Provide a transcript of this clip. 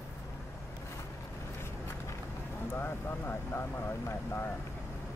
ដើរដល់ហើយដើរ100ម៉ែត្រដើរ។